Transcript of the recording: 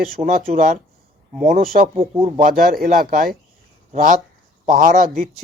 সোনাচূড়ার মনসাপুকুর বাজার এলাকায় রাত পাহারা দিচ্ছিল।